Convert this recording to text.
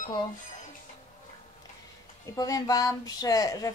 I powiem Wam, że